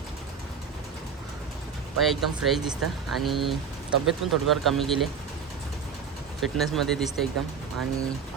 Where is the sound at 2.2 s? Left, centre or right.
Centre.